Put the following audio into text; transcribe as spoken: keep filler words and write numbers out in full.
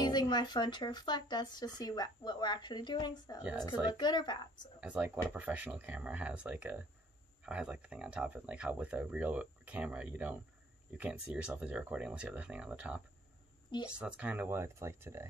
Using my phone to reflect us to see what, what we're actually doing, so this could Yeah, it's like, look good or bad. So. It's like what a professional camera has, like a, how it has like the thing on top, and like how with a real camera you don't, you can't see yourself as you're recording unless you have the thing on the top. Yeah. So that's kind of what it's like today.